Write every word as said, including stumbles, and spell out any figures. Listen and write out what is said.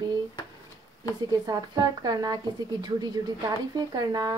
किसी के साथ फ्लर्ट करना, किसी की झूठी झूठी तारीफ़ें करना।